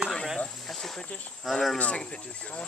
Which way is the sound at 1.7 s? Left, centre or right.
Left.